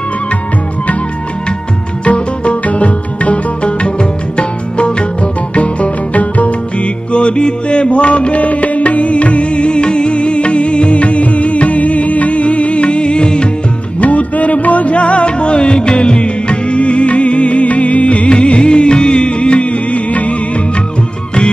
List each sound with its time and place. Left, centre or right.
2.0 s music: left
13.9 s music: left